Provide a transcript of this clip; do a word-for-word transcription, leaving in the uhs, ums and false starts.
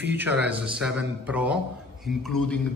Feature as seven Pro, including